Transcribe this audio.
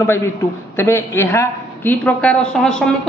By B2। ତେବେ ଏହା କି ପ୍ରକାର ସହ ସମୀକରଣ?